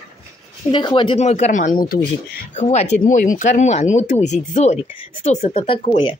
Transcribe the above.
Да хватит мой карман мутузить. Хватит мой карман мутузить, Зорик. Что это такое?